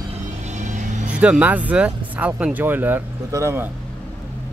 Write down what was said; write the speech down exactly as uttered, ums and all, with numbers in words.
Juda mazza, salqin joylar. Ko'taraman.